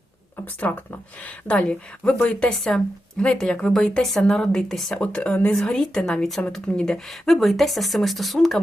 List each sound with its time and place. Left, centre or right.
0.7 s a woman's voice: left; by 4.9 s centre
4.9 s a woman's voice: centre